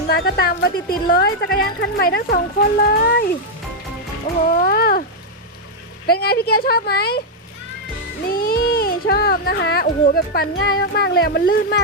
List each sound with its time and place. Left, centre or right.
0.1 s speech: left
4.4 s a sound: left
6.1 s speech: left
8.3 s speech: left